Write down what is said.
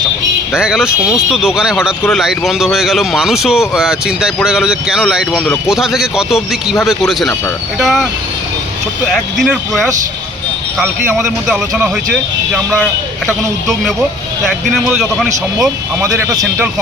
দেখা গেল সমস্ত দোকানে হঠাৎ করে লাইট বন্ধ হয়ে গেল, মানুষও চিন্তায় পড়ে গেল যে কেন লাইট বন্ধ হলো। কোথা থেকে কত অবধি কিভাবে করেছেন আপনারা? এটা ছোট্ট একদিনের প্রয়াস। কালকেই আমাদের মধ্যে আলোচনা হয়েছে যে আমরা একটা কোনো উদ্যোগ নেব। তো একদিনের মধ্যে যতখানি সম্ভব আমাদের একটা সেন্ট্রাল।